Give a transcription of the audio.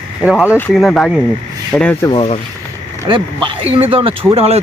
এটা ভালো এসেছে, কিন্তু আমি ব্যাগ নিইনি, এটা হচ্ছে বড় কথা। আরে বাইক নিতে হবে না, ছবিটা ভালো।